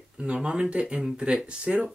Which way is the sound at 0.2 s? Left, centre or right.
Centre.